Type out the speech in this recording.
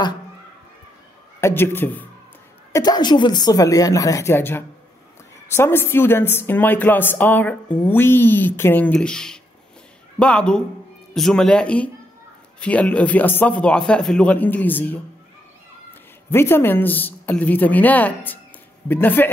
Adjective. تعال نشوف الصفة اللي نحن نحتاجها. Some students in my class are weak in English. بعض زملائي في الصف ضعفاء في اللغة الإنجليزية. Vitamins، الفيتامينات، بدنا فعل.